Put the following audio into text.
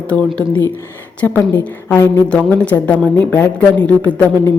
ఉంటుంది. చెప్పండి, ఆయన్ని దొంగను చేద్దామని, బ్యాడ్గా నిరూపిద్దామని.